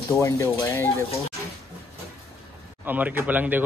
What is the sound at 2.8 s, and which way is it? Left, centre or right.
Speech, centre.